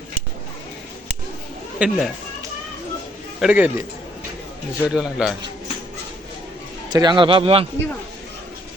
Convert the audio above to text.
என்ன எடுக்க இல்லையே இந்த ஷர்ட் நல்லா. சரி, அங்கே பார்ப்போம் வாங்க.